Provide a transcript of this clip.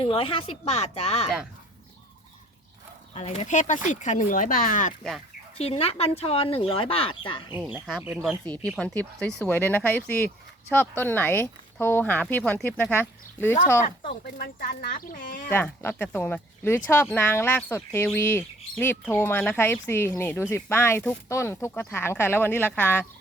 150 บาทจ้า จ้ะ อะไรนะเทพประสิทธิ์ค่ะ100 บาท จ้ะ ชินนะบัญชร100 บาทจ้ะ นี่นะคะเป็นบอลสีพี่พรทิพย์สวยๆเลยนะคะ FC ชอบต้นไหนโทรหาพี่พรทิพย์นะคะ หรือชอบ จัดส่งเป็นวันจันทร์นะพี่แมว จ้ะเราจะส่งมา หรือชอบนางรากสดเทวี รีบโทรมานะคะ FC นี่ดูสิป้ายทุกต้นทุกกระถางค่ะ แล้ววันนี้ราคา